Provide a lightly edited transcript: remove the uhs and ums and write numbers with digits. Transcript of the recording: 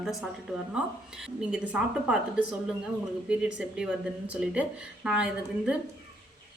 தான் சாப்பிட்டுட்டு வரணும். நீங்கள் இதை சாப்பிட்டு பார்த்துட்டு சொல்லுங்கள் உங்களுக்கு பீரியட்ஸ் எப்படி வருதுன்னு சொல்லிட்டு. நான் இதை வந்து.